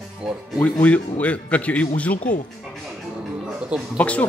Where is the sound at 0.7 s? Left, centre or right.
Left.